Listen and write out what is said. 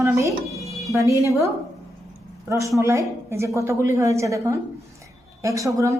আমি বানিয়ে নেব রসমলাই। এই যে কতগুলি হয়েছে দেখুন, 100 গ্রাম।